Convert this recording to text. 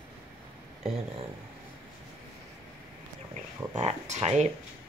And then we're going to pull that tight.